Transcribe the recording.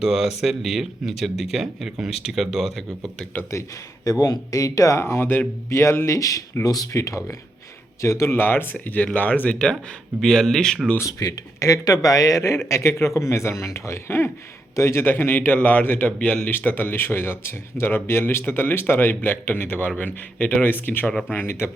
দেওয়া আছে লির নিচের দিকে, এরকম স্টিকার দেওয়া থাকবে প্রত্যেকটাতেই। এবং এইটা আমাদের 42 লুজ ফিট হবে, যেহেতু লার্জ, এই যে লার্জ এটা 42 লুজ ফিট। এক একটা বায়ারের এক এক রকম মেজারমেন্ট হয়, হ্যাঁ। তো এই যে দেখেন এইটা লার্জ, এটা 42-43 হয়ে যাচ্ছে। যারা 42-43 তারা এই ব্ল্যাকটা নিতে পারবেন। এটারও স্ক্রিনশট আপনারা নিতে।